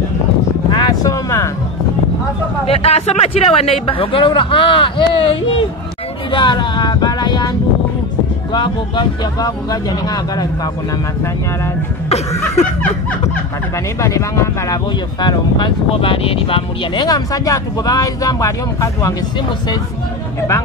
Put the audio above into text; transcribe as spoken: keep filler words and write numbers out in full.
Asoma. Asoma kire wa neighbor. Ogera ula ah eh ula abala ya nduru. Gago gajja gago gajja ne ngagala kakuna masanyalaze. Kati baneiba ne baŋŋamba laba oyo fala omukazi wo bali eri bamulya naye nga musajja atu gwe bawayiriza mbu ali omukazi wange si musezi. Ebbanga.